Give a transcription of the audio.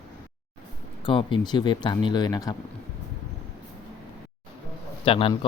ก็พิมพ์ชื่อเว็บตามนี้เลยนะครับ จากนั้นก็